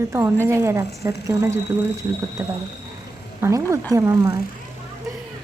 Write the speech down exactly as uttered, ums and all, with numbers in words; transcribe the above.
জুতো অন্য জায়গায় রাখছে, যাতে কেউ না জুতোগুলো চুরি করতে পারে। অনেক বুদ্ধি আমার মার।